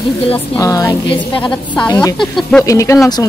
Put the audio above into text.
Lebih jelasnya lagi supaya kada salah. Inggih. Bu, ini kan langsung.